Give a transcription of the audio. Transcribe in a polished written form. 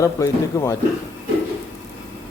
പ്ലേറ്റിലേക്ക് മാറ്റി.